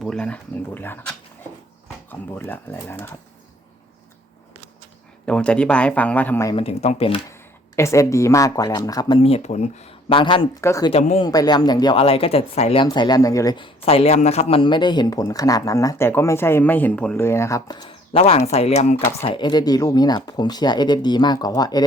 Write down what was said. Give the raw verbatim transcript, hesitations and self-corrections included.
บูตแล้วนะ มันบูตแล้วนะครับ คอมบูตแล้วอะไรแล้วนะครับ เดี๋ยวผมจะอธิบายให้ฟังว่าทำไมมันถึงต้องเป็น SSD มากกว่าแรมนะครับ มันมีเหตุผล บางท่านก็คือจะมุ่งไปแรมอย่างเดียวอะไรก็จะใส่แรมใส่แรมอย่างเดียวเลย ใส่แรมนะครับ มันไม่ได้เห็นผลขนาดนั้นนะ แต่ก็ไม่ใช่ไม่เห็นผลเลยนะครับ ระหว่างใส่แรมกับใส่ SSD ลูกนี้นะผมเชียร์ SSD มากกว่าเพราะ